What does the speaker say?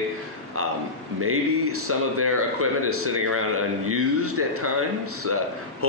Maybe some of their equipment is sitting around unused at times.